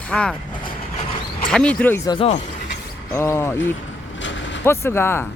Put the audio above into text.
다 잠이 들어 있어서 이 버스가.